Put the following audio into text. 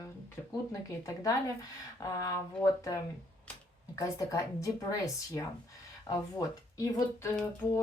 трикутники і так далі. Вот, якась така депресія. Вот. І от по